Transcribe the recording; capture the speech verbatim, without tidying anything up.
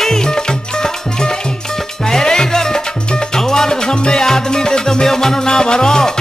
कह रही भगवान कसम में आदमी ते तो मेरो मनो ना भरो।